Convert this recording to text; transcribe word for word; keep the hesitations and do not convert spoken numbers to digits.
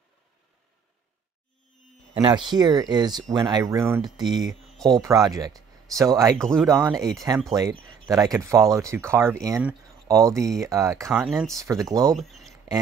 And now here is when I ruined the whole project. So I glued on a template that I could follow to carve in all the uh, continents for the globe.